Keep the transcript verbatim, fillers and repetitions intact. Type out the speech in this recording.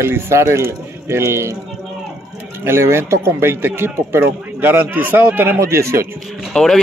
Realizar el, el, el evento con veinte equipos, pero garantizado tenemos dieciocho. Ahora bien.